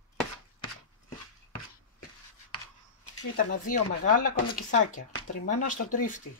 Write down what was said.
Ήταν δύο μεγάλα κολοκυθάκια, τριμμένα στο τρίφτη.